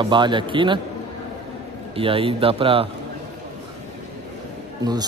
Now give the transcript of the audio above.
Trabalha aqui, né? E aí dá pra... No